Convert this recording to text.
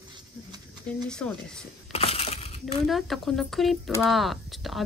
便利そうです。いろいろあったこのクリップはちょっと。